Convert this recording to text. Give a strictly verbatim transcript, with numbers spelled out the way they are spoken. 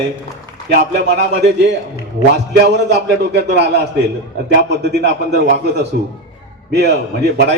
की आपल्या मनामध्ये जे वाचल्यावरच आपल्या डोक्यात जर आलं असेल, त्या पद्धतीने आपण जर वागत असू, मी अ, म्हणजे बडाई.